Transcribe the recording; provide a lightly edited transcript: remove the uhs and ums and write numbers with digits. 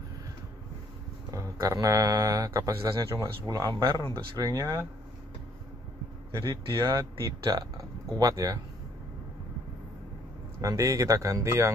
Karena kapasitasnya cuma 10 ampere untuk sekringnya, jadi dia tidak kuat ya. Nanti kita ganti yang